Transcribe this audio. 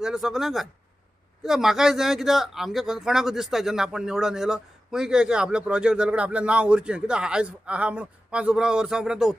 जाल्यार सगल्यांक घाल. कित्याक म्हाकाय जाय, कित्याक आमगे कोणाकूय दिसता जेन्ना आपूण निवडून येयलो खंय एक आपलो प्रोजेक्ट जालो कडेन आपलें नांव उरचें, कित्याक आयज आहा म्हणून 5 वर्सां उपरांत तो.